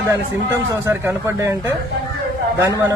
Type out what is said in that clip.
దాని సిమ్టమ్స్ ఒకసారి కనపడ్డాయంటే దాన్ని మనం.